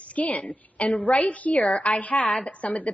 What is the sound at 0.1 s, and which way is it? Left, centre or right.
A woman's voice, left.